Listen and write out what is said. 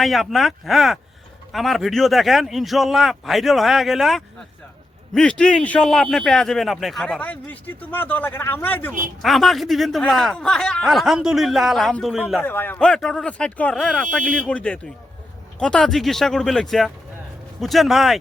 আপনাক। হ্যাঁ, আমার ভিডিও দেখেন, ইনশাল্লাহ ভাইরাল হয়ে গেলে মিষ্টি ইনশাল্লাহ আপনি পেয়ে যাবেন আপনি খাবার। ভাই, মিষ্টি তোমার দল লাগে না, আমরাই দেবো। আমাকে দিবেন তোমরা? আলহামদুলিল্লাহ, আলহামদুলিল্লাহ। ওই টোটোটা সাইড কর, এই রাস্তা ক্লিয়ার করে দে। তুই কথা জিজ্ঞাসা করবে লাগছে, বুঝছেন ভাই?